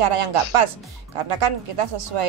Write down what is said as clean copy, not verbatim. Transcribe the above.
Cara yang nggak pas, karena kan kita sesuai.